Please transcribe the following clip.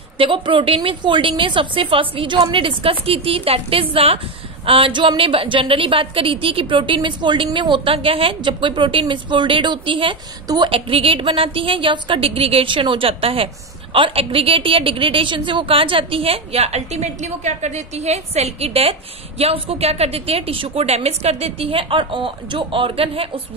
देखो, protein misfolding में सबसे फर्स्ट जो हमने डिस्कस की थी, that is the जो हमने जनरली बात करी थी कि प्रोटीन मिसफोल्डिंग में होता क्या है, जब कोई प्रोटीन मिसफोल्डेड होती है तो वो एग्रीगेट बनाती है या उसका डिग्रीगेशन हो जाता है, और एग्रीगेट या डिग्रेडेशन से वो कहाँ जाती है या अल्टीमेटली वो क्या कर देती है, सेल की डेथ, या उसको क्या कर देती है, टिश्यू को डैमेज कर देती है, और जो ऑर्गन है उस।